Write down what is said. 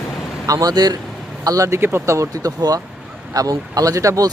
আমাদের আল্লাহর দিকে প্রত্যাবর্তিত হওয়া এবং আল্লাহ যেটা বলছেন।